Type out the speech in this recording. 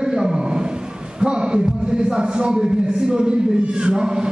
Premièrement, quand évangélisation devient synonyme de mission,